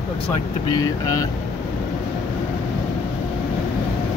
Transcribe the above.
Looks like to be.